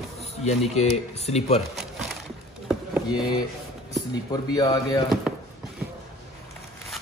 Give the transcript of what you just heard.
यानी कि स्लीपर, ये स्लीपर भी आ गया।